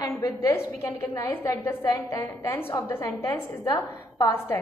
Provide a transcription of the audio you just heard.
And with this we can recognize that the tense of the sentence is the past tense.